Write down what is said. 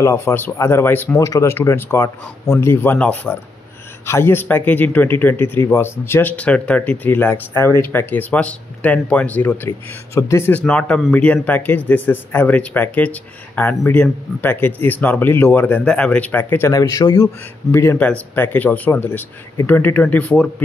Offers. Otherwise, most of the students got only one offer. Highest package in 2023 was just 33 lakhs. Average package was 10.03. So this is not a median package, this is average package, and median package is normally lower than the average package, and I will show you median package also on the list. In 2024,